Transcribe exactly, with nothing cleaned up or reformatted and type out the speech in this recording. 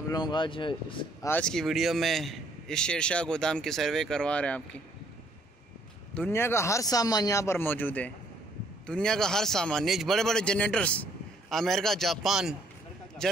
आप लोग आज आज की वीडियो में इस शेरशाह गोदाम की सर्वे करवा रहे हैं आपकी। दुनिया का हर सामान यहाँ पर मौजूद है, दुनिया का हर सामान। ये बड़े बड़े जनरेटर्स अमेरिका, जापान।